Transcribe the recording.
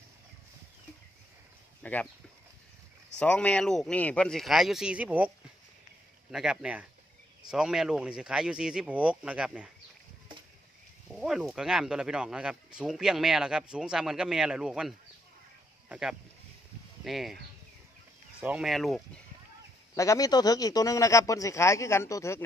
นะครับ สองแม่ลูกนี่เพิ่นสิขายอยู่ 46 นะครับเนี่ย สองแม่ลูกนี่สิขายอยู่ 46 นะครับเนี่ย โอ้ย ลูกก็งามตัวละพี่น้องนะครับ สูงเพียงแม่ละครับ สูงส่ำกันกับแม่ละลูกมันนะครับ นี่ สองแม่ลูก แล้วก็มีตัวเถิกอีกตัวหนึ่งนะครับ เพิ่นสิขายคือกันตัวเถิก